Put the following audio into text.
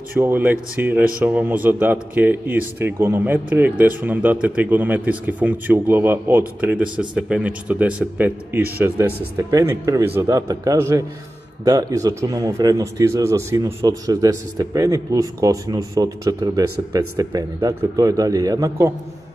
U ovoj lekciji rešavamo zadatke iz trigonometrije, gde su nam date trigonometrijske funkcije uglova od 30 stepeni, 45 i 60 stepeni. Prvi zadatak kaže da izračunamo vrednost izraza sinus od 60 stepeni plus kosinus od 45 stepeni. Dakle, to je dalje jednako.